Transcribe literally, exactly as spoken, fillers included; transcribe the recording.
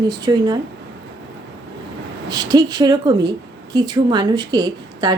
নিশ্চয়ই নয়। ঠিক সেরকমই কিছু মানুষকে তার।